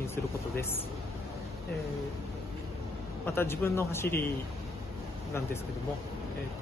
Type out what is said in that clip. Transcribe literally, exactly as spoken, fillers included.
することです。えー、また自分の走りなんですけども、えー。